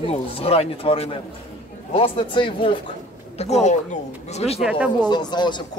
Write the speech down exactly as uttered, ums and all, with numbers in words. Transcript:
Ну, зграйні тварини. Власне, цей вовк такого, ну, незвичного, Друзья, это волк. Здавалося б,